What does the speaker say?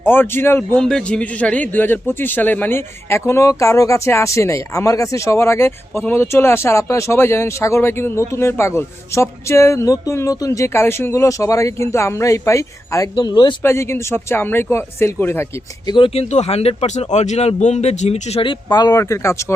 Original Bombay Jimmy Choo sari 2025 সালে, মানে এখনও কারো কাছে আসে নাই, আমার কাছে সবার আগে প্রথমত চলে আসে। আর আপনারা সবাই জানেন সাগর ভাই কিন্তু নতুনের পাগল, সবচেয়ে নতুন নতুন যে কালেকশনগুলো সবার আগে কিন্তু আমরাই পাই, আর একদম লোয়েস্ট প্রাইসে কিন্তু সবচেয়ে আমরাই সেল করে থাকি। এগুলো কিন্তু 100% original Bombay Jimmy Choo sari, pearl ওয়ার্কের কাজ করা।